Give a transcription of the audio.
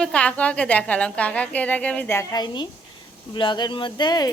কাকাকে দেখালাম, কাকাকে এর আগে আমি দেখাইনি ব্লগের মধ্যে।